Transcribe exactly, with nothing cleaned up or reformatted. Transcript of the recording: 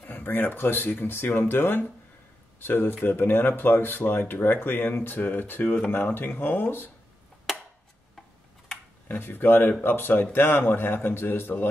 Bring it up close so you can see what I'm doing. So that the banana plugs slide directly into two of the mounting holes. And if you've got it upside down, what happens is the light